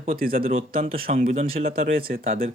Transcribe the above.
প্রতি যাদের অত্যন্ত সংবেদনশীলতা রয়েছে তাদের।